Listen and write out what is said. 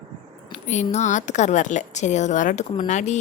இன்னும் ஆற்றுக்கார் வரல. சரி, அவர் வர்றதுக்கு முன்னாடி.